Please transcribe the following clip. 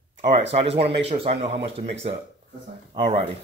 All right, so I just want to make sure so I know how much to mix up. That's fine. All righty.